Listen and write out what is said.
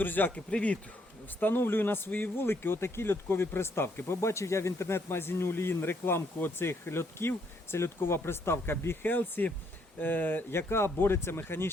Друзяки, привіт! Встановлюю на свої вулики отакі льоткові приставки. Побачив я в інтернет-магазині Уліїн рекламку оцих льотків. Це льоткова приставка Be Healthy, яка бореться механічно.